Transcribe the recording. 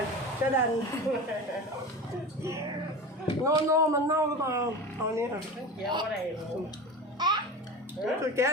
จะดัน No, มันเน่าหรือเปล่าเอานี้อ่ะ เกี่ยวอะไร คือแกะ。